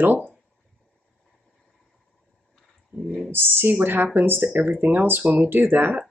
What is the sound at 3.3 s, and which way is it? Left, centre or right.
Speech, right.